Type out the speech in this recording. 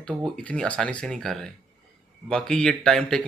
तो वो इतनी आसानी से नहीं कर रहे। बाकी ये टाइम टेकिंग।